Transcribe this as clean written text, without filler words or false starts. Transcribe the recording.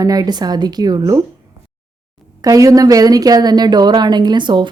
സാധിക്കുകയുള്ളൂ. കൈയൊന്നും വേദനിക്കാതെ തന്നെ ഡോറാണെങ്കിലും സോഫ.